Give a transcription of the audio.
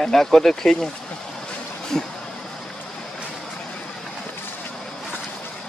អនាគតទៅឃើញ។